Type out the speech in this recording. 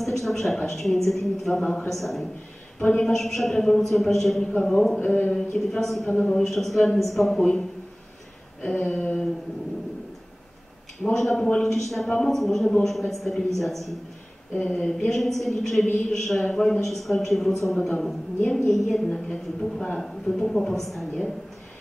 Drastyczna przepaść między tymi dwoma okresami, ponieważ przed rewolucją październikową, kiedy w Rosji panował jeszcze względny spokój, można było liczyć na pomoc, można było szukać stabilizacji. Bieżeńcy liczyli, że wojna się skończy i wrócą do domu. Niemniej jednak, jak wybuchło powstanie,